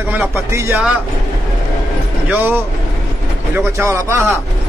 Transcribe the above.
Comer las pastillas, yo, y luego echaba la paja.